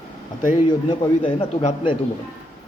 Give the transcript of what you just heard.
आता हे यज्ञोपवीत आहे ना, तो घातला आहे तो बघा.